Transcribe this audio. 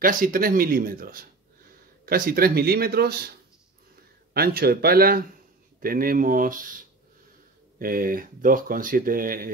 Casi 3 milímetros. Casi 3 milímetros. Ancho de pala. Tenemos 2,7.